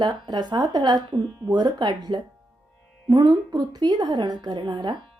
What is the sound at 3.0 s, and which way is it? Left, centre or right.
Speech, right.